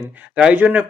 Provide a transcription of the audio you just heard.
তাই জন্য।